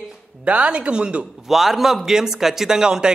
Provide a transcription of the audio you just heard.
దానికి ముందు warm up games ఖచ్చితంగా ఉంటాయి.